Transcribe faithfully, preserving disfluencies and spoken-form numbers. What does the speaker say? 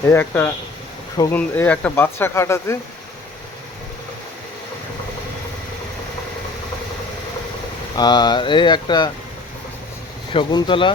এই একটা শগুন, এই একটা বাদশা খাট আছে। আর এই একটা শকুন্তলা।